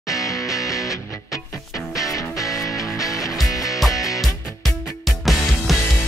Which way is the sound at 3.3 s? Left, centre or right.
Centre.